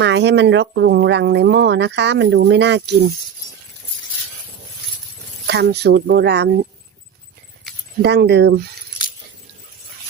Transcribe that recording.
มายให้มันรกรุงรังในหม้อนะคะ มันดูไม่น่ากิน ทำสูตรโบราณ ดั้งเดิม